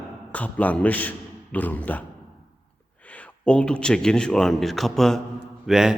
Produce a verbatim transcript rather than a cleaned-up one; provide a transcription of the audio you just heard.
kaplanmış durumda. Oldukça geniş olan bir kapı ve